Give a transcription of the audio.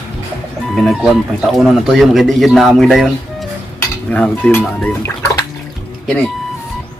Binagkuan pang taonon na tuyom kay di gyud naamoy dayon. Nga tuyom na dayon. Kini.